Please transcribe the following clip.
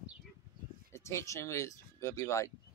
Attention will be like.